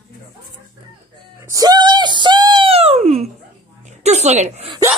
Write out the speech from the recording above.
Silly Sam! Just look at it.